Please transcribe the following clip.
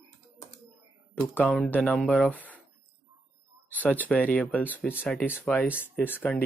To count the number of such variables which satisfies this condition.